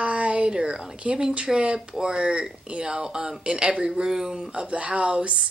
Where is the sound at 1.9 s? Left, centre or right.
Right.